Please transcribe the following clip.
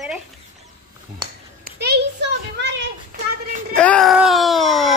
Te hizo, que madre.